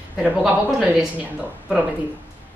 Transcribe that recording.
Pero poco a poco os lo iré enseñando, prometido.